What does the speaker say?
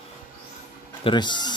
Tres.